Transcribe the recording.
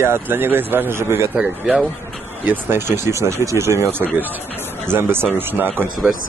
Dla niego jest ważne, żeby wiaterek wiał. Jest najszczęśliwszy na świecie, jeżeli miał co gryźć. Zęby są już na końcóweczce.